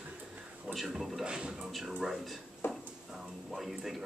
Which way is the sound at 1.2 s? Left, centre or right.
Centre.